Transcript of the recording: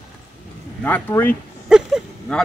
Not three, not